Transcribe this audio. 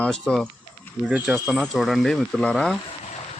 ఆశతో వీడియో చేస్తున్నా, చూడండి మిత్రులారా.